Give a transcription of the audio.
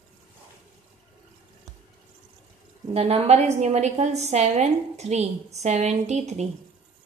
The number is numerical 73, 73.